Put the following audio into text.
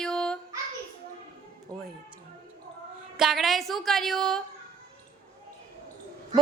ઓય, કાગડાએ શું કર્યું?